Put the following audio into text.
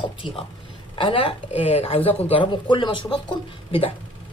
حطيها. أنا عاوزاكم تجربوا كل مشروباتكم بده.